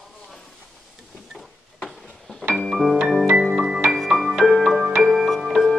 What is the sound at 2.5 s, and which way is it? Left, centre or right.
Music, centre.